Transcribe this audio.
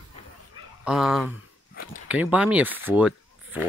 Can you buy me a food for